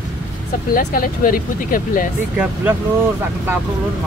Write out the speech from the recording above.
11 kali 2013. 13, Lur, sak ketapruk, Lur.